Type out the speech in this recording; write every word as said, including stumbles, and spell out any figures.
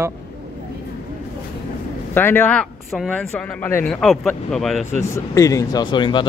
三月六号，松安双南八点零二分，拜拜的是四一零小数零八。